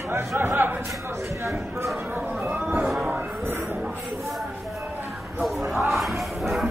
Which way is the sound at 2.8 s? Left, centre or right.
Centre.